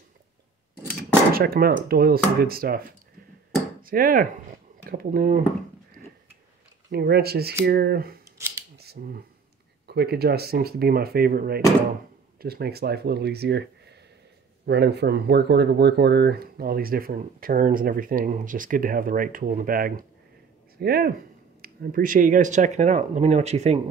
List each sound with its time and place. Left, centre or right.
1.3 s speech: right
3.8 s speech: right
6.9 s speech: right
8.7 s a sound: right
9.8 s speech: right